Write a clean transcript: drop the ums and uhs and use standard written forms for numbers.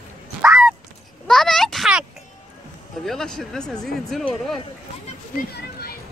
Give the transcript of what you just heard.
بابا اضحك. طب يلا عشان الناس عايزين ينزلوا وراك.